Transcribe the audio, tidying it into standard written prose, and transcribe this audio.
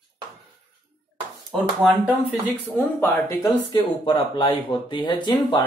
और quantum physics उन particles के ऊपर अप्लाई होती है जिन